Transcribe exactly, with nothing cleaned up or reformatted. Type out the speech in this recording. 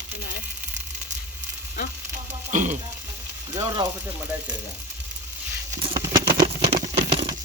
ไปไหน เดี๋ยวเราก็จะมาได้เจอกัน